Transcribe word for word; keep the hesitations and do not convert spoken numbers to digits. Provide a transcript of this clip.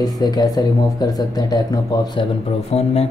इससे कैसे रिमूव कर सकते हैं Tecno Pop seven Pro phone में।